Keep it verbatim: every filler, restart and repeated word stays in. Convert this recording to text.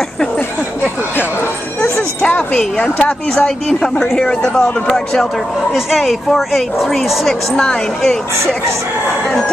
There we go. This is Taffy, and Taffy's I D number here at the Baldwin Park Shelter is A four eight three six nine eight six. And